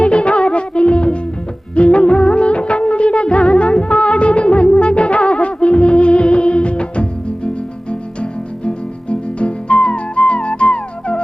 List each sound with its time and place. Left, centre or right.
0.0 s music of bollywood: left